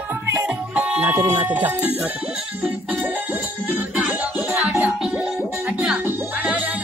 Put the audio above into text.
नाच रे नाच, जा नाच।